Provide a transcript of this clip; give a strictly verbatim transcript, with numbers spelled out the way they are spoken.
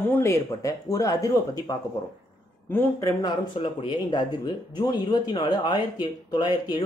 மூணுல ஏற்பட்ட ஒரு அதிர்வை பற்றி பார்க்க போகிறோம். மூன் ட்ரெம்னார்னு சொல்லக்கூடிய இந்த அதிர்வு ஜூன் இருபத்தி நாலு ஆயிரத்தி தொள்ளாயிரத்தி எழு.